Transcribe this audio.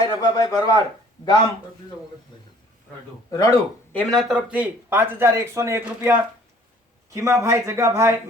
રભાભાઈ ભરવાડ, ગામ રડુ, એમના તરફથી 5101 રૂપિયા. ખીમાભાઈ જગાભાઈ.